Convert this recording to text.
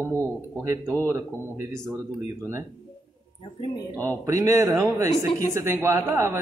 Como corretora, como revisora do livro, né? É o primeiro. Ó, o primeirão, velho. Isso aqui você tem que guardar, vai.